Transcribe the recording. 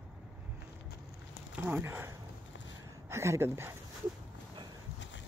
Oh no. I gotta go to the bathroom.